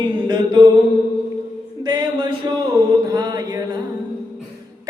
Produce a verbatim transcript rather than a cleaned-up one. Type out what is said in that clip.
हिंडतो देव शोधायला.